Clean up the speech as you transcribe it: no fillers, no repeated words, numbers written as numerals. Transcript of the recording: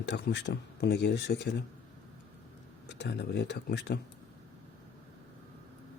Takmıştım. Bunu geri sökelim. Bir tane buraya takmıştım.